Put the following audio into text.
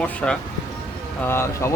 সমস্যা।